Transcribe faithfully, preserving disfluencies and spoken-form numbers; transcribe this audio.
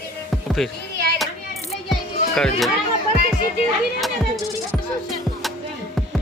ફિર કરજે. સીધી ઊભી રહે ને.